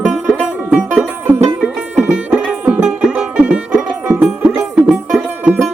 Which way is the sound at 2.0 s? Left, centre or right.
Centre.